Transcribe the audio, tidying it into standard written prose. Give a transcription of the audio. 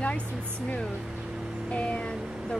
Nice and smooth, and the